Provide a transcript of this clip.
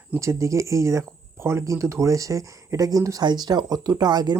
নিচের দিকে। এই যে দেখো ফল কিন্তু ধরেছে, এটা কিন্তু সাইজটা অতটা আগের।